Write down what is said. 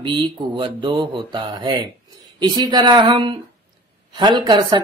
b कुव्वत 2 होता है। इसी तरह हम हल कर सकते।